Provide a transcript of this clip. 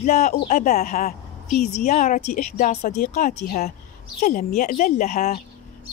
نجلاء أباها في زيارة إحدى صديقاتها فلم يأذن لها.